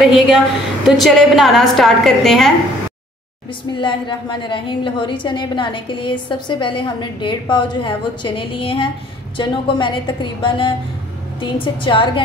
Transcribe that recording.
रहिएगा। तो चले बनाना स्टार्ट करते हैं। बिस्मिल्लाहिर्रहमानिर्रहीम। लाहौरी चने बनाने के लिए सबसे पहले हमने 1.5 पाव जो है वो चने लिए हैं। चनों को मैंने तकरीबन 3 से 4 घंटे।